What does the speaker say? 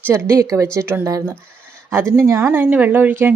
ചെടിയൊക്കെ വെച്ചിട്ടുണ്ടായിരുന്നു. അതിന് വെള്ളം ഒഴിക്കാൻ.